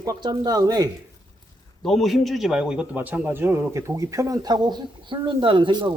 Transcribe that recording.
꽉 짠 다음에 너무 힘주지 말고 이것도 마찬가지로 이렇게 도기 표면 타고 훑는다는 생각으로.